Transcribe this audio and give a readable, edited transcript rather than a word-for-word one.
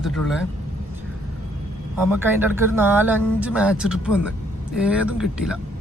എടുത്തിട്ടുള്ളേ. നമുക്ക് അതിന്റെ അടുക്ക് ഒരു 4-5 മാച്ച് ട്രിപ്പ് വന്ന് ഏതും കിട്ടിയില്ല.